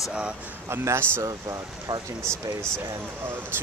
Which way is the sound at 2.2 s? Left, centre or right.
Centre.